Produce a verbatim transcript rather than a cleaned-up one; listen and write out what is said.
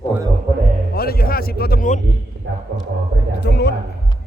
องค์หลวงพ่อแดง อ๋อเหลืออยู่ห้าสิบตัวตรงนู้น ครับก็ขอประชา ตรงนู้น สัมพันธ์